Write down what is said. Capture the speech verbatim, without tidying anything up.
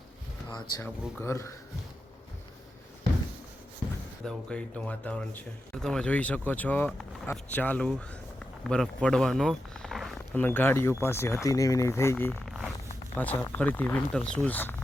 આ છે આપણું ઘર. બધા કઈ રીતનું વાતાવરણ છે તો તમે જોઈ શકો છો. આ ચાલુ બરફ પડવાનો અને ગાડીઓ પાછી હતી ને એવી ને એવી થઈ ગઈ. પાછા ફરીથી વિન્ટર શૂઝ.